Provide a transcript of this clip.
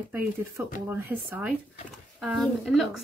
Beaded football on his side. It looks